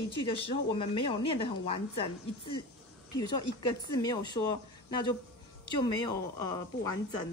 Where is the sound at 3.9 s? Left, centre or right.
Centre.